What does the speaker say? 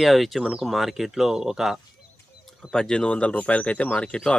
వచ్చి మనకు మార్కెట్లో ఒక 1800 రూపాయలకైతే మార్కెట్లో.